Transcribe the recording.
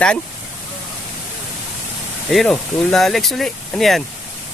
Tan? Ayun o, Tula Alex uli. Ano yan?